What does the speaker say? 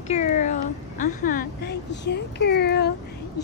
Girl. Uh-huh. Yeah, girl.